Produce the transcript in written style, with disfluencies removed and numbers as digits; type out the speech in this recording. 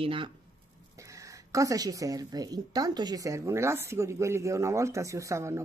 Cosa ci serve? Intanto ci serve un elastico di quelli che una volta si usavano.